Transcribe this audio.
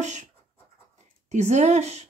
10-es,